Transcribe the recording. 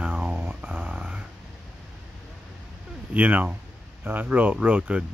You know, real, real good.